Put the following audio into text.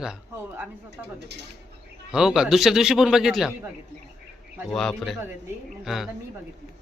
का? हो, आम्ही स्वतः बघितलं. हो का? दुसऱ्या दिवशी पण बघितलं? मी बघितली. माझ्या बापरे. मुलीने बघितली, मग दोनदा मी बघितली.